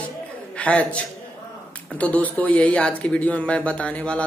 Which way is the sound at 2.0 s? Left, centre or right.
Centre.